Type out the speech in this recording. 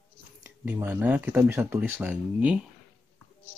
Dimana kita bisa tulis lagi.